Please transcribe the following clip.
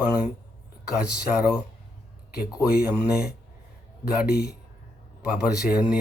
પણ ઘાસચારો કે કોઈ અમને ગાડી ભાભર શહેરની.